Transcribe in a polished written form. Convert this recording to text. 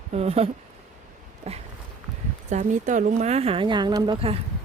อ๋อ ไป สามีต่อลงมาหายางนำแล้วค่ะ